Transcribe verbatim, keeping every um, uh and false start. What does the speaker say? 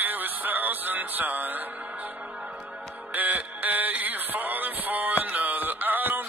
Here a thousand times. Hey, hey, falling for another, I don't.